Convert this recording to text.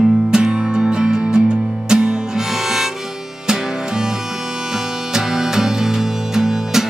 (no speech)